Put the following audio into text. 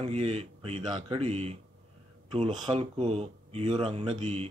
یې پیدا کړي، ټول خلکو یو رنګ نه دي.